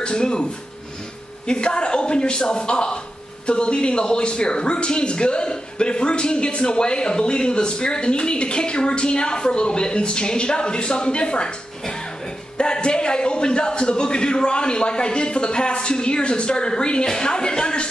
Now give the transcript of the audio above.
To move. You've got to open yourself up to the leading of the Holy Spirit. Routine's good, but if routine gets in the way of the leading of the Spirit, then you need to kick your routine out for a little bit and change it up and do something different. That day I opened up to the book of Deuteronomy like I did for the past 2 years and started reading it, and I didn't understand.